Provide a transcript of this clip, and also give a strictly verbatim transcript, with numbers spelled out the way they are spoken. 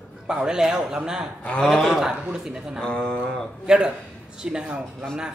เป่าได้แล้วล้ำหน้า อ๋อ เขาจะสื่อสารกับผู้ตัดสินในสนาม อ๋อ แกเรตชินาเฮาล้ำหน้า